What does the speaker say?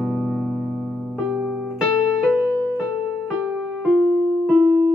(no speech)